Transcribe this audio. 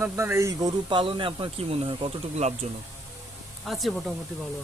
আপনার এই গরু পালনে আপনার কি মনে হয় কতটুকু লাভজনক? আছে, মোটামুটি ভালো।